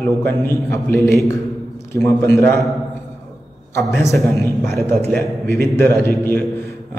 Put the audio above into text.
लोकांनी आपले लेख किंवा 15 अभ्यासकांनी भारतातल्या विविध राजकीय.